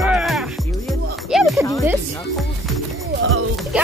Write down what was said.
Yeah, we can do this. Whoa.